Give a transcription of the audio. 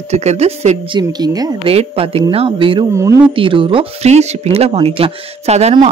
இருக்கிறது set ஜிமிக்கிங்க. Rate பார்த்தீங்கன்னா வெறும் 320 ரூபா, ஃப்ரீ ஷிப்பிங்கில் வாங்கிக்கலாம். சாதாரணமாக.